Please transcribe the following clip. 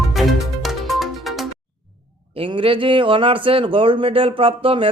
ইংরেজি অনার্সে gold medal প্রাপ্ত।